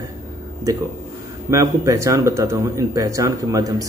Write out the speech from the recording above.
देखो, मैं आपको पहचान बताता हूँ, इन पहचान के माध्यम से।